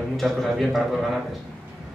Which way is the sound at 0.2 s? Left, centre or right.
Centre.